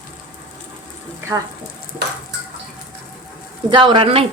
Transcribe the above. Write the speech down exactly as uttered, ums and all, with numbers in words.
खा. गावरान नाही.